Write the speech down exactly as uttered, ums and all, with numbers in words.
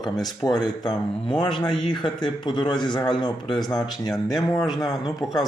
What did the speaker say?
Спорять, там можна їхати по дорозі загального призначення, не можна. Ну, поки.